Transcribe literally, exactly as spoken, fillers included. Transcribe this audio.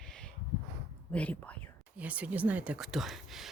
Вигрібаю. Я сьогодні, знаєте, хто?